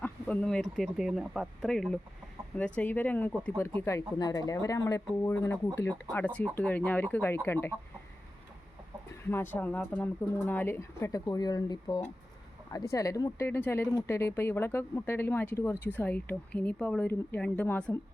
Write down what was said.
ഒന്നും വരുത്തരുതെന്ന്. അപ്പോൾ അത്രയേ ഉള്ളൂ. എന്താ വെച്ചാൽ ഇവരങ്ങ് കൊത്തിപ്പെറുക്കി കഴിക്കുന്നവരല്ലേ. അവരെ നമ്മളെപ്പോഴും ഇങ്ങനെ കൂട്ടിലിട്ട് അടച്ചിട്ട് കഴിഞ്ഞാൽ അവർക്ക് കഴിക്കണ്ടേ. മാഷാ അല്ലാ. അപ്പോൾ നമുക്ക് 3-4 പെട്ടക്കോഴികളുണ്ട് ഇപ്പോൾ. അത് ചിലർ മുട്ടയിടും, ചിലർ മുട്ടയിടും. ഇപ്പോൾ ഇവളൊക്കെ മുട്ടയിടൽ മാറ്റിയിട്ട് കുറച്ച് ദിവസമായിട്ടോ. ഇനിയിപ്പോൾ അവളൊരു 2 മാസം.